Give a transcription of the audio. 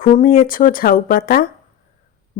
ঘুমিয়েছ ঝাউপাতা।